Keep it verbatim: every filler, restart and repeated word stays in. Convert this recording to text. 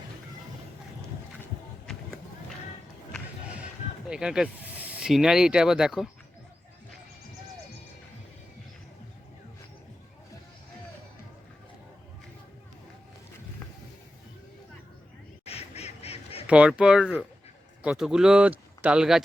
এখানকার সিনারিটা আবার দেখো। পরপর কতগুলো তাল গাছ।